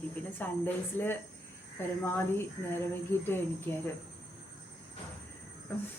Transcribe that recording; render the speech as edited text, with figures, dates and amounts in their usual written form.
പിന്നെ സൺഡേസിൽ പരമാവധി നേരം വൈകിട്ട് എണീക്കാറ്.